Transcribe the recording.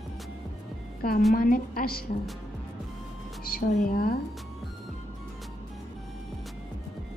কাম মানে আশা। সরেয়া।